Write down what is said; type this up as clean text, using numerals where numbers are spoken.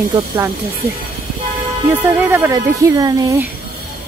Plant ase। यो सधैँ तपाईँहरूलाई देखिरहने।